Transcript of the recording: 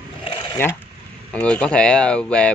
Nhé. Mọi người có thể về.